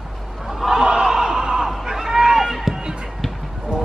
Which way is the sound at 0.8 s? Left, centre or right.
Right.